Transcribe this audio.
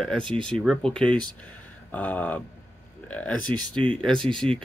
SEC Ripple case, SEC.